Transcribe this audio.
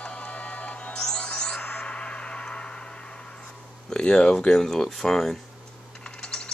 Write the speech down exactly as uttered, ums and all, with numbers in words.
But yeah, other games work fine.